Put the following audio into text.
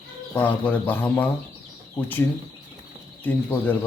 তারপরে Bahama, cuisine, তিন পদের।